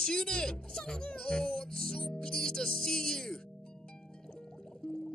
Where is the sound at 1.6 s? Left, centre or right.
Centre.